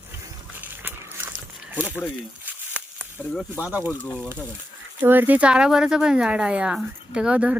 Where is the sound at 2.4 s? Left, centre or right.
Centre.